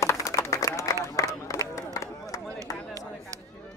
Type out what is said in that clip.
Molecada chegou.